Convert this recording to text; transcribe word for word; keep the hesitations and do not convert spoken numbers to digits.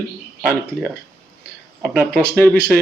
Unclear. আপনার প্রশ্নের বিষয়ে।